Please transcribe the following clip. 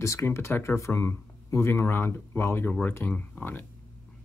the screen protector from moving around while you're working on it.